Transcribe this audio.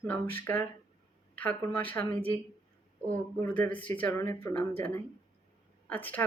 নমস্কার। ঠাকুরমা, স্বামীজি ও গুরুদেবের শ্রীচরণে প্রণাম জানাই। আজ।